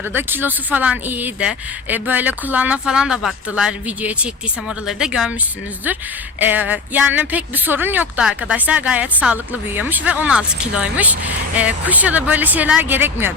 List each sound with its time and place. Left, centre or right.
0.1 s a woman's voice: centre
6.4 s a woman's voice: centre